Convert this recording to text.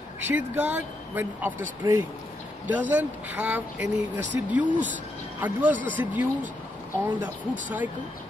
Sheathguard, when after spraying, doesn't have any residues, adverse residues on the food cycle.